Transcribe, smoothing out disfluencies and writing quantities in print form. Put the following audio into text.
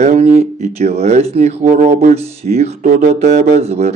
І тілесні хвороби всіх, хто до Тебе звертається.